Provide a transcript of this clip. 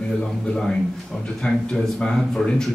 Along the line. I want to thank Des Mahon for introducing.